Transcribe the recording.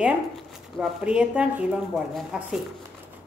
Bien, lo aprietan y lo envuelven, así.